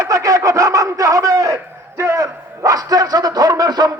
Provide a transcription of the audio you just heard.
তাকে কথা মানতে হবে যে রাষ্ট্রের সাথে ধর্মের সম্পর্ক।